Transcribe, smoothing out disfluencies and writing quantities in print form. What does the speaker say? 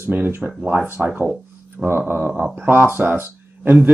Management lifecycle process. And